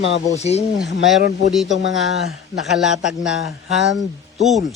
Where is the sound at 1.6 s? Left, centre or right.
Left.